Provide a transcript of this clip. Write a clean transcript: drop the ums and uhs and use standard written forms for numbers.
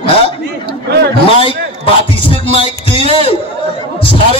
Ha? Mic, bati swk mic twiwi. Sare.